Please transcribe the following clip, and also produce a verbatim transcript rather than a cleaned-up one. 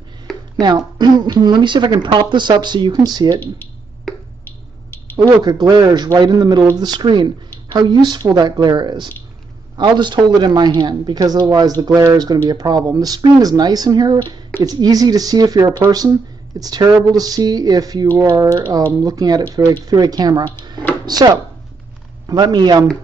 Now, let me see if I can prop this up so you can see it. Oh look, a glare is right in the middle of the screen. How useful that glare is. I'll just hold it in my hand because otherwise the glare is gonna be a problem. The screen is nice in here. It's easy to see if you're a person. It's terrible to see if you are um, looking at it through a, through a camera. So let me um,